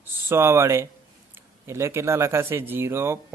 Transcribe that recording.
100 વડે, એટલે કેટલા લખાશે? 0.